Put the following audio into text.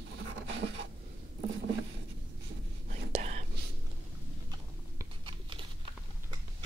Like that.